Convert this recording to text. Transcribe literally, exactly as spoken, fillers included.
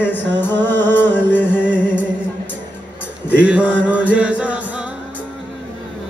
जैसा हाल है, दीवानों जैसा।